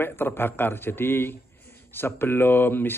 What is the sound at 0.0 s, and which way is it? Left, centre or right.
A man's voice, left.